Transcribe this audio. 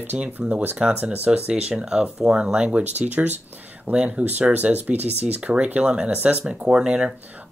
From the Wisconsin Association of Foreign Language Teachers. Lynn, who serves as BTC's Curriculum and Assessment Coordinator,